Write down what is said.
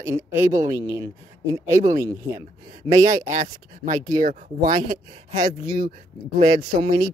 Enabling him. May I ask, my dear, why have you bled so many